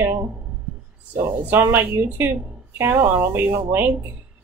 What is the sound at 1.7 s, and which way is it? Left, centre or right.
Speech, right.